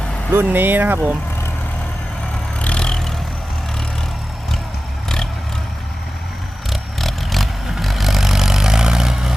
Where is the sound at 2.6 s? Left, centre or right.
Left.